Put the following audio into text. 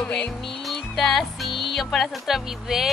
Benita, sí, yo para hacer otro video.